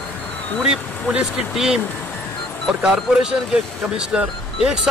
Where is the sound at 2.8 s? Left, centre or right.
Centre.